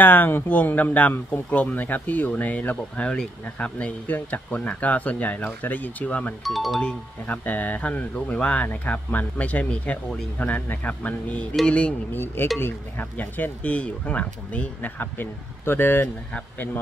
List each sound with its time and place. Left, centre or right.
0.0 s speech: left
6.4 s speech: centre
7.2 s speech: left
12.1 s speech: left
13.2 s speech: left
15.0 s speech: left